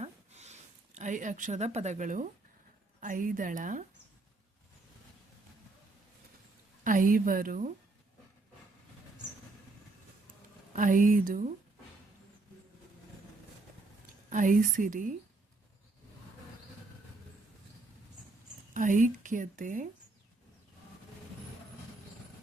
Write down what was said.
I ಅಕ್ಷರದ ಪದಗಳು: ಐದಳ, ಐವರು, ಐದು, ಐಸಿರಿ, ಐಕ್ಯತೆ.